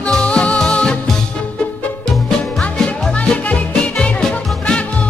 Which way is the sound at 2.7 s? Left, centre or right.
Centre.